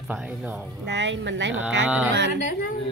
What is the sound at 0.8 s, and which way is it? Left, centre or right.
Speech, right.